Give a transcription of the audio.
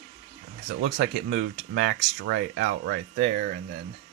Because it looks like it moved maxed right out right there, and then